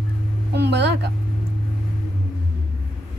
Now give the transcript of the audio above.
9ആക്കാം.